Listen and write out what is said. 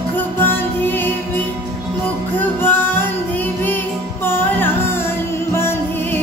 বাঁধিবি মুখ বাঁধিবি পরাণ।